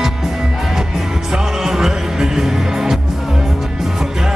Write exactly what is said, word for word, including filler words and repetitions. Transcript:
Exonerate me. Forget.